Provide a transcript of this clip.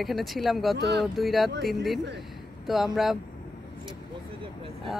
এখানে ছিলাম গত 2 রাত 3 দিন। তো আমরা